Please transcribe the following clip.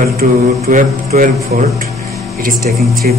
To 12 volt, it is taking 3.